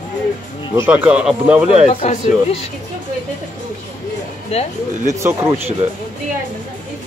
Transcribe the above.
Ну так обновляется все. Лицо, говорит, это круче. Да? Лицо круче, да. Вот реально.